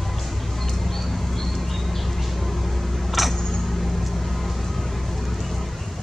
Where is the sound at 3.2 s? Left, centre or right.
Centre.